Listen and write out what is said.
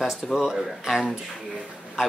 Festival, and I